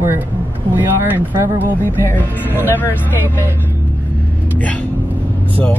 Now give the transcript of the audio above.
We are and forever will be Paris. We'll never escape it. Yeah. So.